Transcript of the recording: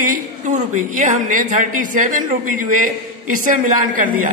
2 rupees, ये हमने 37 rupees हुए, इससे मिलान कर दिया।